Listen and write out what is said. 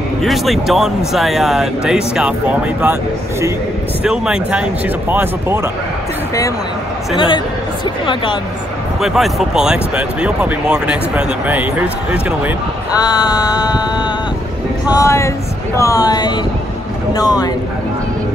Usually Don's a D scarf for me, but she still maintains she's a Pie supporter. It's in the family. I'm gonna stick to my guns. We're both football experts, but you're probably more of an expert than me. Who's going to win? Pies by 9.